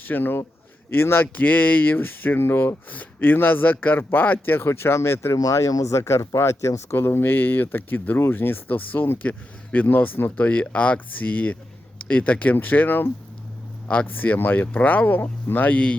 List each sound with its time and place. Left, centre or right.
0.0 s a man's voice: left
1.4 s speech: left
2.9 s speech: left
4.7 s speech: left
6.9 s speech: left
9.7 s speech: left
10.3 s speech: left
14.2 s speech: left
14.7 s speech: left